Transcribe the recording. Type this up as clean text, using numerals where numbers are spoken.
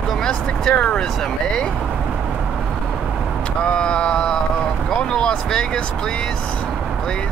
Domestic terrorism, eh? Going to Las Vegas, please, please.